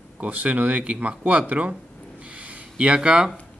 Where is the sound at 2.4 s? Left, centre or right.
Right.